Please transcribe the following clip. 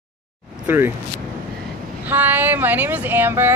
3. Hi, my name is Amber.